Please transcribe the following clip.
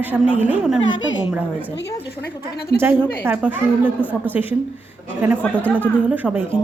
সামনে গেলেই ওনার মুখটা গোমড়া হয়ে যায়। যাই হোক, তারপর শুরু হলো একটু ফটো সেশন। সেখানে ফটো তোলাতুলি হলো সবাইকে।